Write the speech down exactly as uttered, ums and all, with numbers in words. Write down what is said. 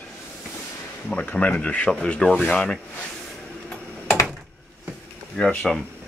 I'm gonna come in and just shut this door behind me. You have some